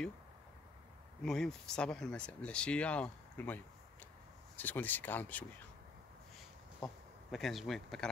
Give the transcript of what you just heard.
المهم في الصباح والمساء، العشية المهم تتكون داكشي calme شوية. Bon، مكان زوين، مكان.